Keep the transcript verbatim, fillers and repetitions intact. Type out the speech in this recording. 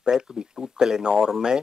Rispetto di tutte le norme.